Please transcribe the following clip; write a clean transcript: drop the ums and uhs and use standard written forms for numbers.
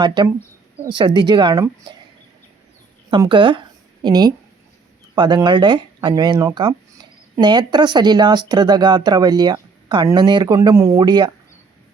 മാറ്റം ശ്രദ്ധിച്ച് കാണും. നമുക്ക് ഇനി പദങ്ങളുടെ അന്വയം നോക്കാം. നേത്രസലിലാസ്തൃതഗാത്രവല്യ, കണ്ണുനീർ കൊണ്ട് മൂടിയ.